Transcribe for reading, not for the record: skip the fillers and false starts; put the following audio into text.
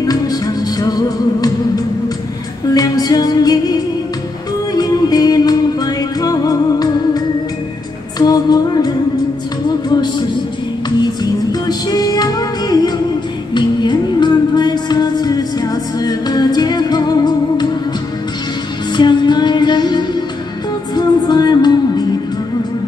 能相守，两相依，不应的能白头。错过人，错过事，已经不需要理由，宁愿难退奢侈下次的借口。相爱人都藏在梦里头。